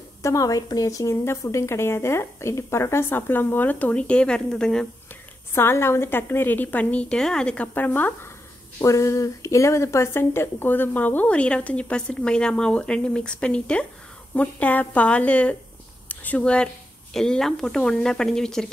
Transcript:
சுத்தமாக அவாய்ட் பண்ணியாச்சுங்க. எந்த ஃபுட்டும் கிடையாது. எனக்கு பரோட்டா சாப்பிடலாம் போல் தோணிட்டே இருந்ததுங்க. சால்னா வந்து டக்குன்னு ரெடி பண்ணிவிட்டு அதுக்கப்புறமா ஒரு 70% கோதுமை மாவும் ஒரு 25% மைதா மாவும் ரெண்டு மிக்ஸ் பண்ணிவிட்டு முட்டை, பால், சுகர் எல்லாம் போட்டு ஒன்றா பிணைஞ்சு வச்சுருக்கேன்.